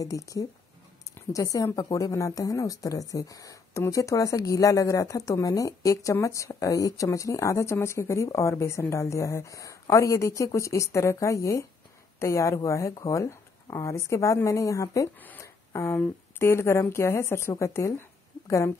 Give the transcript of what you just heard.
देखिए जैसे हम पकोड़े बनाते हैं ना उस तरह से। तो मुझे थोड़ा सा गीला लग रहा था तो मैंने एक चम्मच नहीं आधा चम्मच के करीब और बेसन डाल दिया है। और ये देखिए कुछ इस तरह का ये तैयार हुआ है घोल। और इसके बाद मैंने यहाँ पे तेल गरम किया है, सरसों का तेल गरम।